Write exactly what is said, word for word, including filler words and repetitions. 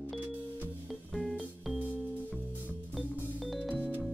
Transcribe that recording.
(no speech)